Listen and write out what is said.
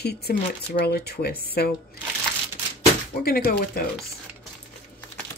Pizza mozzarella twist. So we're going to go with those.